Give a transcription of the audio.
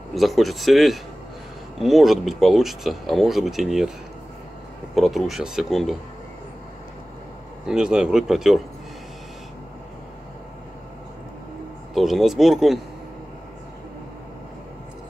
Захочет стереть, может быть, получится, а может быть и нет. Протру сейчас, секунду. Ну, не знаю, вроде протер. Тоже на сборку.